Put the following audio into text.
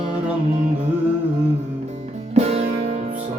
Karanlık.